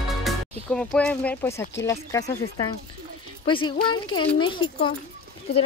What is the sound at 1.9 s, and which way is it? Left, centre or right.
Speech, centre.